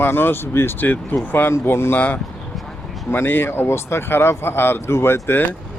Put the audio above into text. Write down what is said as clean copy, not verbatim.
মানুষ, বৃষ্টি, তুফান, বন্যা, মানে অবস্থা খারাপ। আর দুবাইতে।